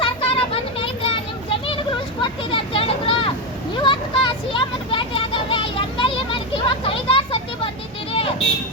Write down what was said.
ಸರ್ಕಾರ ಬಂದ ಮೇಲೆ ನಿಮ್ ಜಮೀನುಗಳು ಉಳಿಸ್ಕೊಡ್ತೀರಿ ಅಂತ ಹೇಳಿದ್ರು. ಇವತ್ತು CM ಭೇಟಿ ಆಗವ್ರೆ, MLA ಮನೆಗೆ ಇವಾಗ ಐದಾರು ಸತಿ ಬಂದಿದ್ದೀರಿ.